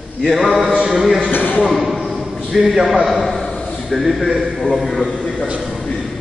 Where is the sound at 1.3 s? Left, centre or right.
Left.